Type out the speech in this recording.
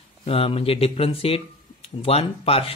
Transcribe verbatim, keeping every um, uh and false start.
म्हणजे differentiate one partial.